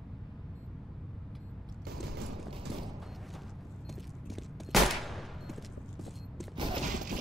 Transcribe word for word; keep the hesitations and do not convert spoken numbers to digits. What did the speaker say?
(no speech)